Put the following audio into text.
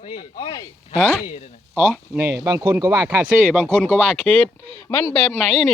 ฮะ อ๋อ นี่ บางคนก็ว่าคาเซ่ บางคนก็ว่าเคส มันแบบไหนนี่?